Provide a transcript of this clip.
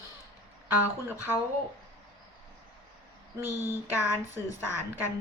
คุณกับเขา มีการสื่อสารกัน